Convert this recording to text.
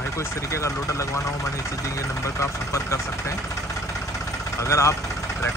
भाई को इस तरीके का लोडर लगवाना हो, मैंने नीचे दिए गए नंबर पर आप संपर्क कर सकते हैं। अगर आप ट्रैक्टर